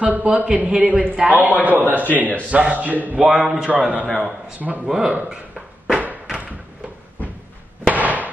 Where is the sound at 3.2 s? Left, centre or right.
Centre.